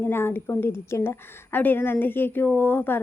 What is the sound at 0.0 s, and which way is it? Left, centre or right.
A woman's voice, left.